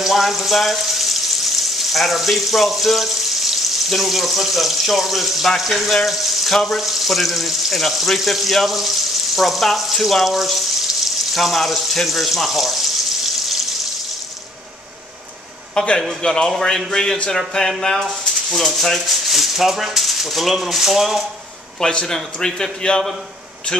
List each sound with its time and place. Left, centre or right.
0.0 s frying: centre
6.6 s speech: centre
15.7 s a man's voice: left
16.2 s a man's voice: centre
21.7 s a man's voice: centre